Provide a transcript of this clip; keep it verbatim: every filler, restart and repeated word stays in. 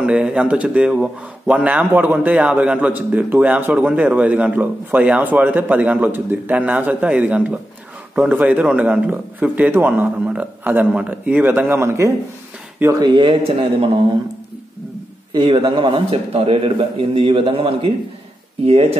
ఎంత వచ్చింది? One amp వాడుకుంటే యాభై గంటలు వచ్చింది, టూ యాంప్స్ వాడుకుంటే ఇరవై ఐదు గంటలు, ఫైవ్ యాంప్స్ వాడితే పది గంటలు వచ్చింది, టెన్ యాంప్స్ అయితే ఐదు గంటలు, ట్వంటీ ఫైవ్ అయితే రెండు గంటలు, ఫిఫ్టీ అయితే వన్ అవర్ అనమాట. అదనమాట. ఈ విధంగా మనకి ఈ యొక్క ఏహెచ్ అనేది మనం ఈ విధంగా మనం చెప్తాం రేటెడ్. ఈ విధంగా మనకి ఏహెచ్.